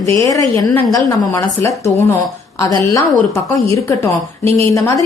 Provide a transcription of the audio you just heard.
வேற எண்ணங்கள் நம்ம மனசுல தோணும். அதெல்லாம் ஒரு பக்கம் இருக்கட்டும். நீங்க இந்த மாதிரி